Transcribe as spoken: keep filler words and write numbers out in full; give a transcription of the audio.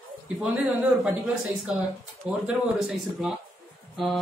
இப்போ வந்து இது வந்து ஒரு பர்டிகுலர் சைஸ்க்காக ஒவ்வொருத்தரும் ஒரு சைஸ் இருக்கலாம்.